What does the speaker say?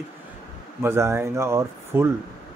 मज़ा आएगा और फुल।